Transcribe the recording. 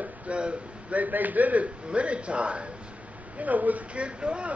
They did it many times, you know, with kid gloves.